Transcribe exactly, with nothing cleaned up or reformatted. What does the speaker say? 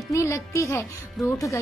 कितनी लगती है, रूठ गई।